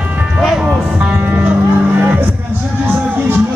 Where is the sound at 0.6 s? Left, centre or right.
Right.